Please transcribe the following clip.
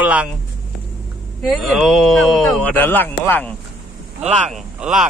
Lang. Oh, ada lang, lang, lang, lang.